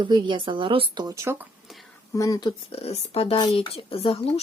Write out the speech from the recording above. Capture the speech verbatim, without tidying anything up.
Вив'язала росточок. У мене тут спадають заглушки.